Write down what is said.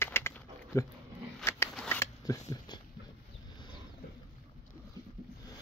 Gel. Gel, gel.